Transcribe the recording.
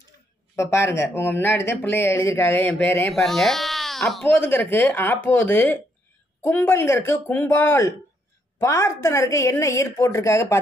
இப்போ பாருங்கள், உங்கள் முன்னாடி தான் பிள்ளைய எழுதியிருக்காங்க என் பேரன். பாருங்கள், அப்போதுங்கிறதுக்கு ஆப்போது, கும்பல்ங்கிறதுக்கு கும்பால், பார்த்தனருக்கு என்ன ஈர் போட்டிருக்காங்க.